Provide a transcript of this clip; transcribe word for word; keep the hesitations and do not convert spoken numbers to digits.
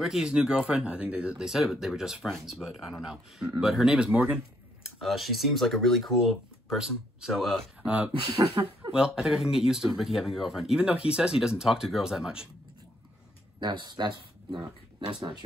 Ricky's new girlfriend, I think they, they said it, they were just friends, but I don't know. Mm-mm. But her name is Morgan. Uh, she seems like a really cool person. So, uh, uh, well, I think I can get used to Ricky having a girlfriend, even though he says he doesn't talk to girls that much. That's, that's not, that's not true.